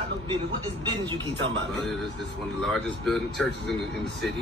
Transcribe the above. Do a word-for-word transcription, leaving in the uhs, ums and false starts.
No business. What is business you keep talking about, man? Well, this is one of the largest building churches in the, in the city.